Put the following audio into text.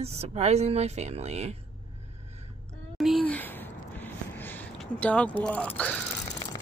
Surprising my family. Dog walk.